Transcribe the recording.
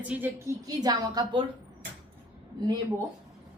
যে কি কি জামা কাপড় নেব।